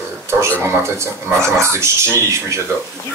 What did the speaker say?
To, że my matematycy przyczyniliśmy się do